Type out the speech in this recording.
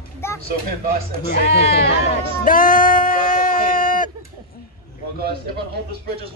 So we're nice and safe. Duck! Well, guys, everyone hold this bridge as